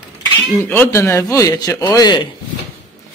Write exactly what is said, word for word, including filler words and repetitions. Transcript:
O, denerwuję cię, ojej.